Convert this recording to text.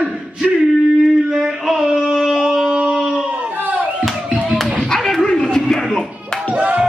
G. León. ¡Hagan ruido, Chicago!